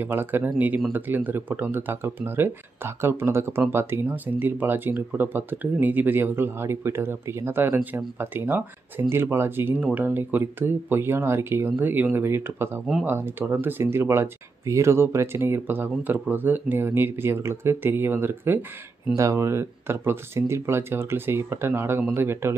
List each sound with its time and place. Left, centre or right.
0.0 s speech: right
19.1 s speech: right